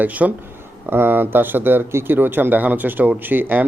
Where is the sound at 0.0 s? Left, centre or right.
Right.